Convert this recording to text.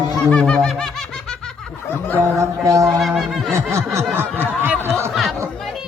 อยู่ น้ำยาล้างจาน ไอ้พวกขำไม่